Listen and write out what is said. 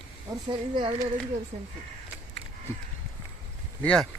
ஒரு இது அதில் இருந்து ஒரு செல்ஃபி. இல்லையா?